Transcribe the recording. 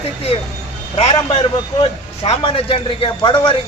ಸ್ಥಿತಿ ಪ್ರಾರಂಭ ಇರಬೇಕು. ಸಾಮಾನ್ಯ ಜನರಿಗೆ, ಬಡವರಿಗೆ.